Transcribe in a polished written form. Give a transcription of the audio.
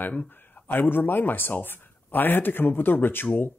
I would remind myself I had to come up with a ritual.